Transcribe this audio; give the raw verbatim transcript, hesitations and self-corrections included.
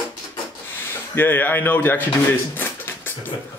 Yeah, yeah, I know they actually do this.